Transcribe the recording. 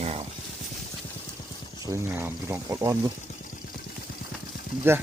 งาม สวยงามพี่น้อง อ่อนๆ อยู่ ยะ